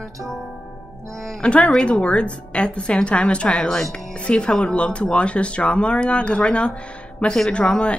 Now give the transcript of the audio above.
I'm trying to read the words at the same time as trying to like see if I would love to watch this drama or not, because right now my favorite drama